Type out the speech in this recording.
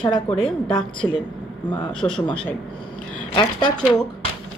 ইশারা করে ডাকছিলেন শ্বশুরমশাই। একটা চোখ।